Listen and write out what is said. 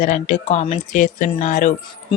అంటూ కామెంట్స్ చేస్తున్నారు.